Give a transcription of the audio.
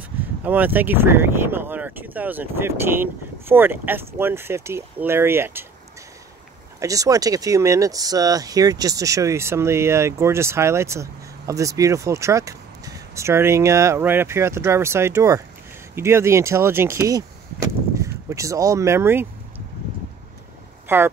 I want to thank you for your email on our 2015 Ford F-150 Lariat. I just want to take a few minutes here just to show you some of the gorgeous highlights of this beautiful truck, starting right up here at the driver's side door. You do have the intelligent key, which is all memory, power.